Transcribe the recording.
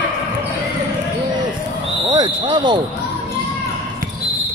喂，travel。